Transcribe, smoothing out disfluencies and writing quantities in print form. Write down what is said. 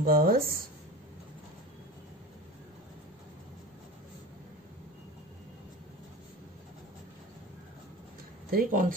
Numbers. Three.